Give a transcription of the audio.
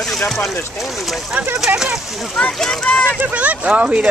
Put it up on the stand, you might. Come on, Cooper, come here. Come on, Cooper. Cooper, look. Oh, he